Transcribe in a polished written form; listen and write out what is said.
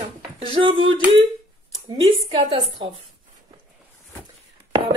Je vous dis, Miss Catastrophe. Alors,